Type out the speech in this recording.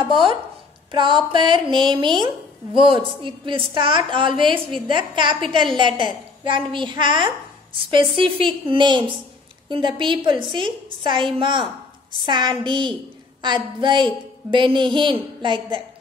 About proper naming words. It will start always with the capital letter. And we have specific names. In the people, see, Saima, Sandy, Advait, Benihin, like that.